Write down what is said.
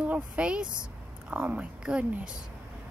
Little face. Oh my goodness.